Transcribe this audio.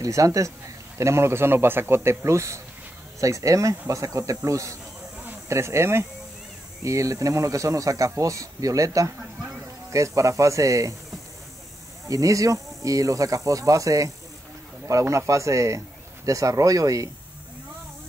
Fertilizantes. Tenemos lo que son los Basacote Plus 6M, Basacote Plus 3M, y le tenemos lo que son los Acafos Violeta, que es para fase inicio, y los Acafos base para una fase desarrollo y